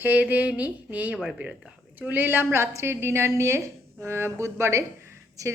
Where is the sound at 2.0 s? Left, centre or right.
Right.